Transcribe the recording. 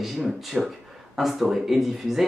Régime turc, instauré et diffusé.